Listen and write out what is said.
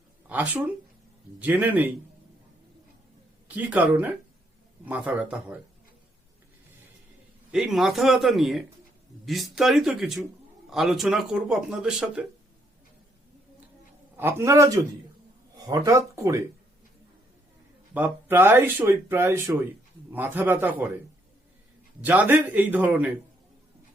আসুন জেনে নেই কি কারণে মাথা ব্যথা হয়। এই মাথা ব্যথা নিয়ে বিস্তারিত কিছু আলোচনা করব আপনাদের সাথে। আপনারা যদি হঠাৎ করে বা প্রায়শই প্রায়শই মাথা ব্যথা করে, যাদের এই ধরনের